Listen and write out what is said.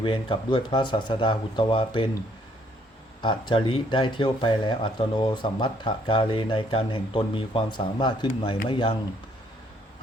เวรกับด้วยพระศาสดา หุตวา เป็น อจริได้เที่ยวไปแล้ว อัตโน สมัตถกาเล ในการแห่งตนมีความสามารถขึ้นใหม่ มะยัง